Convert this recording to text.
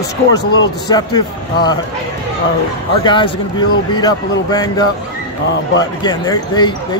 The score's a little deceptive. Our guys are going to be a little beat up, a little banged up. But again, they